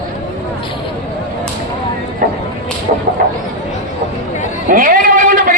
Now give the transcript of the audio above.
7వ రౌండ్.